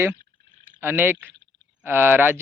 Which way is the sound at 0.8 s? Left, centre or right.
Right.